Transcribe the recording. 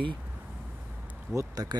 Вот такая.